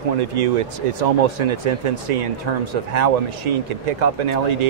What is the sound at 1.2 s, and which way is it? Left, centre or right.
Speech, right.